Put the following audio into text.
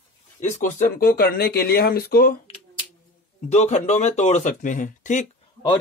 इस क्वेश्चन को करने के लिए हम इसको दो खंडों में तोड़ सकते हैं, ठीक। और।